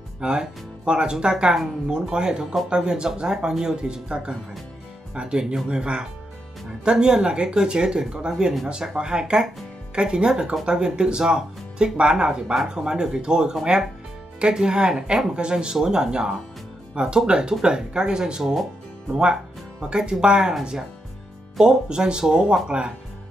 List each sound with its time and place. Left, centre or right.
0.2 s speech: centre
19.8 s speech: centre
21.5 s speech: centre